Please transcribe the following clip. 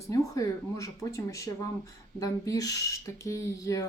Знюхаю, може, потім ще вам дам більш такий.